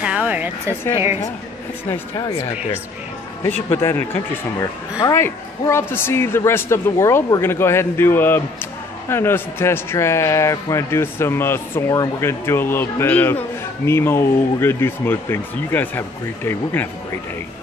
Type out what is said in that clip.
Tower. It says Paris. That's a nice tower you have there. They should put that in a country somewhere. All right, we're off to see the rest of the world. We're going to go ahead and do, I don't know, some test track. We're going to do some Soarin'. We're going to do a little bit of Nemo. We're going to do some other things. So you guys have a great day. We're going to have a great day.